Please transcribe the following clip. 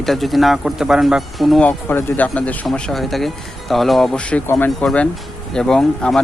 এটা যদি না করতে পারেন বা কোনো অক্ষরে যদি আপনাদের সমস্যা হয়ে থাকে তাহলে অবশ্যই কমেন্ট করবেন এবং আমার।